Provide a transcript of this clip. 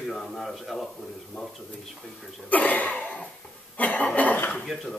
You, I'm not as eloquent as most of these speakers have been. But to get to the